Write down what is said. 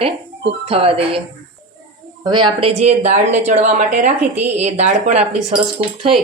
Cook થવા દઈએ. હવે આપણે જે દાળને ચડવા માટે રાખી હતી એ દાળ પણ આપણી સરસ કૂક થઈ.